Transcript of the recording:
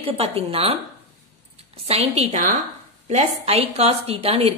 பாத்தீங்கன்னா sin theta plus I cos தீட்டான்னு.